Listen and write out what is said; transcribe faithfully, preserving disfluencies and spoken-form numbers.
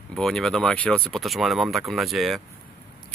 Bo nie wiadomo, jak się losy potoczą, ale mam taką nadzieję.